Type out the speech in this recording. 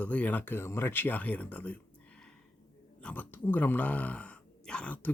எனக்கு மிரட்சியாக இருந்தது. நம்ம தூங்குறோம்னா யாராவது.